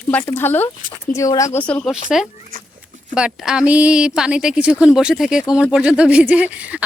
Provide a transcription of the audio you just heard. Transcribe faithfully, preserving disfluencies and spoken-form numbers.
But ভালো যে ওরা গোসল করছে, বাট আমি পানিতে কিছুক্ষণ বসে থেকে কোমর পর্যন্ত ভিজে।